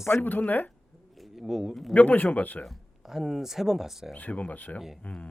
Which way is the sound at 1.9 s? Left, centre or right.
Left.